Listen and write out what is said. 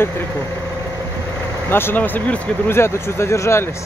Электрику. Наши новосибирские друзья тут чуть задержались.